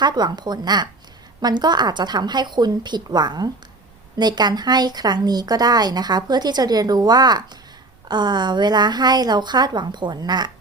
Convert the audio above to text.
าดหวังผลน่ะ มันก็อาจจะทำให้คุณผิดหวัง ในการให้ครั้งนี้ก็ได้นะคะ เพื่อที่จะเรียนรู้ว่า เวลาให้เราคาดหวังผลน่ะ